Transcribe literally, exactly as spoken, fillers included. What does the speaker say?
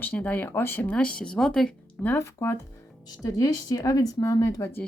Daje osiemnaście złotych na wkład czterdzieści, a więc mamy dwadzieścia.